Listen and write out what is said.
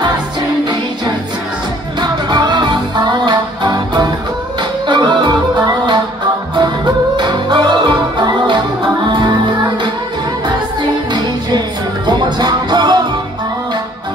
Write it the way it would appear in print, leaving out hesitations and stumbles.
I still need you to. I still need you to. One more time.